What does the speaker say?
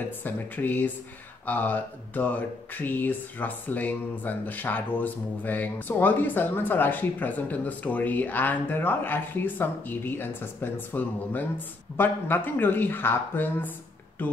Cemeteries, the trees rustlings and the shadows moving. So all these elements are actually present in the story, and there are actually some eerie and suspenseful moments, but nothing really happens to